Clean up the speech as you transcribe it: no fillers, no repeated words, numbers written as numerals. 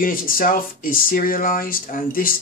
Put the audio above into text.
Unit itself is serialised, and this